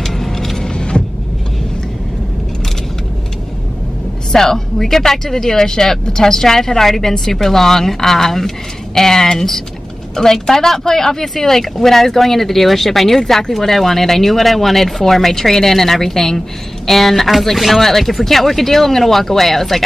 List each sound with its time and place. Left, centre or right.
0.0 s vehicle: centre
0.6 s power windows: left
4.3 s speech: centre